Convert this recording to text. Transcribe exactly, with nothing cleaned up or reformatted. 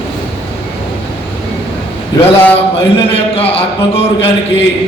ఇవాళ మహిళల యొక్క ఆత్మగౌరవానికి.